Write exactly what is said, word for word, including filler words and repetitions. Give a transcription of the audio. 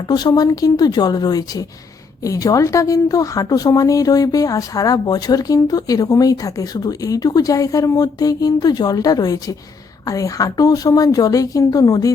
হাঁটু সমান কিন্তু জল রয়েছে। এই জলটা কিন্তু হাঁটু সমানেই রইবে আর সারা বছর কিন্তু এরকমই থাকে, শুধু এইটুকু জায়গার মধ্যেই কিন্তু জলটা রয়েছে। আর এই হাঁটু সমান জলেই কিন্তু নদীর।